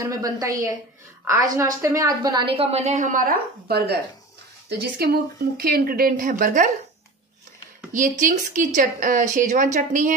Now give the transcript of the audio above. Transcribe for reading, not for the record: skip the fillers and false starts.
घर में बनता ही है। आज नाश्ते में आज बनाने का मन है हमारा बर्गर, तो जिसके मुख्य इंग्रेडिएंट है बर्गर। ये चिंग्स की शेजवान चटनी है।